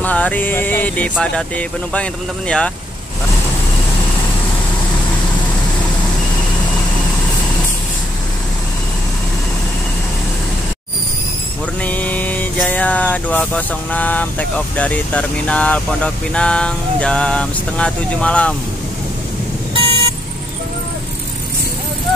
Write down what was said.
Hari dipadati penumpang ya teman-teman ya. Murni Jaya 206 take off dari Terminal Pondok Pinang jam 6:30 malam.